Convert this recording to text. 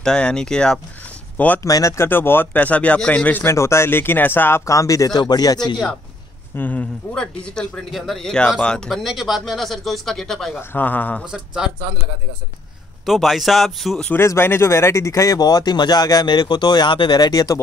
यानी कि आप बहुत मेहनत करते हो, बहुत पैसा भी आपका इन्वेस्टमेंट होता है, लेकिन ऐसा आप काम भी देते हो, बढ़िया चीज है। पूरा डिजिटल प्रिंट के अंदर एक बार सूट बनने के बाद में ना सर जो इसका गेटअप आएगा, हाँ, वो सर चार चांद लगा देगा सर। तो भाई साहब सुरेश भाई ने जो वैरायटी दिखाई है बहुत ही मजा आ गया मेरे को। तो यहाँ पे वैरायटी है तो।